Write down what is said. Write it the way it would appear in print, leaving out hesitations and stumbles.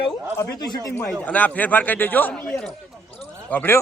અભી તું શૂટિંગમાં આવી જા. અને આ ફેરફાર કરી દેજો. વાપર્યો.